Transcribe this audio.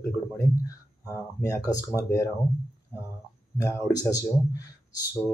Good morning. मैं आकाश कुमार बेहरा हूँ। मैं उड़ीसा से हूँ। सो।